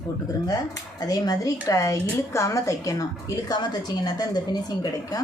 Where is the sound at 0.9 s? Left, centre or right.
Left.